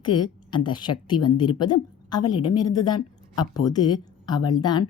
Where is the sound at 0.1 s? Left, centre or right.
Left.